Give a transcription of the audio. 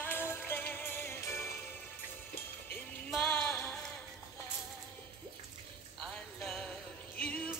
Out there in my life, I love you.